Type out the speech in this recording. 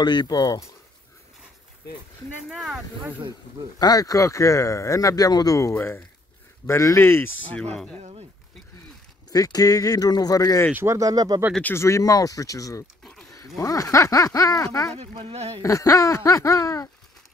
Polipo. Ecco che, e ne abbiamo due. Bellissimo. Ficchi non fare che guarda là papà che ci sono i mostri, ci sono.